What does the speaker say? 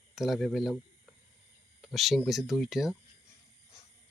Tilapia পেলাম। তো শিং পেয়েছি দুইটা।